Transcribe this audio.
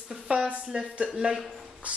The first lift at Lake.